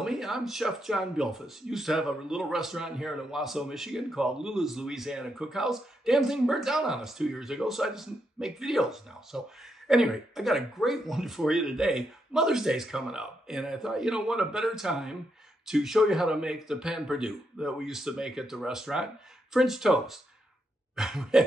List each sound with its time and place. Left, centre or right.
0.0 s speech: centre